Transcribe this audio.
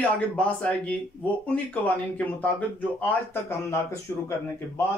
आगे बहस आएगी वो उन्हीं कवानीन के मुताबिक जो आज तक हम नाकस शुरू करने के बाद।